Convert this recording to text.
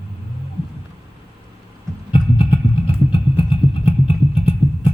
(no speech)